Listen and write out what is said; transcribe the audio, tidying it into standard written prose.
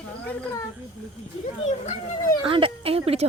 ആണ്ടെ, പിടിച്ചോ.